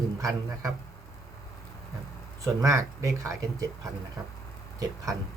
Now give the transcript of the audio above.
1,000 นะครับ ส่วนมากได้ขายกัน 7,000 นะครับ 7,000